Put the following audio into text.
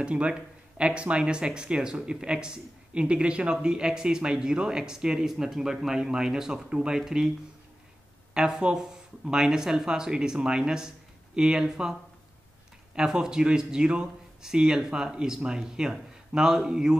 Nothing but x minus x square. So if x integration of the x is my 0, x square is nothing but my minus of 2 by 3, f of minus alpha, so it is minus a alpha, f of 0 is 0, c alpha is my here. Now you